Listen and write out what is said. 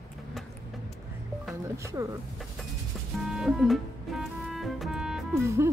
I'm not sure.